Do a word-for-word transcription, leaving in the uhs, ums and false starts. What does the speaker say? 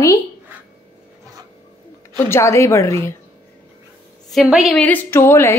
कुछ ज़्यादा ही बढ़ रही है। सिम्बा ये मेरी स्टोल है।